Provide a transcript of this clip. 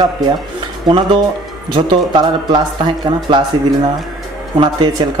ᱯᱮᱭᱟ, ᱚᱱᱟ ᱫᱚ ᱡᱷᱚᱛᱚ ᱛᱟᱞᱟᱨᱮ ᱯᱞᱟᱥ ᱛᱟᱦᱮᱸ ᱠᱟᱱᱟ, ᱯᱞᱟᱥ ᱤᱫᱤ ᱞᱮᱱᱟ, ᱚᱱᱟᱛᱮ ᱪᱮᱫ ᱞᱮᱠᱟ।